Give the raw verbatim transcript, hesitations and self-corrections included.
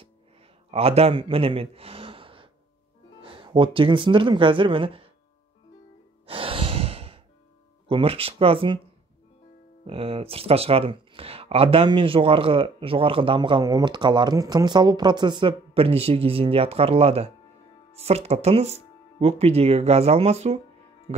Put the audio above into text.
Адам, міне, мен оттегін сіңдірдім, қазір міне көмірқышқыл газын ә, сыртқа шығардым. Адам мен жоғарғы жоғарғы дамыған омыртқалардың тыныс алу процесі бірнеше кезеңде атқарылады. Сыртқы тыныс, өкпедегі газ алмасу.